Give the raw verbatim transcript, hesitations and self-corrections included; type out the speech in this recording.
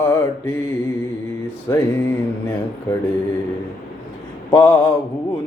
पाठी सैन्य खडे. पाहून.